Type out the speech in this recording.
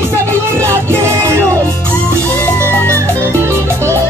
Mis amigos rateros.